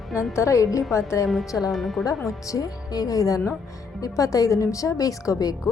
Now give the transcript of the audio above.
ನಂತರ ಇಡ್ಲಿ ಪಾತ್ರೆಯ ಮುಚ್ಚಳವನ್ನು ಕೂಡ ಮುಚ್ಚಿ ಈಗ ಇದನ್ನು 25 ನಿಮಿಷ ಬೇಯಿಸ್ಕೋಬೇಕು.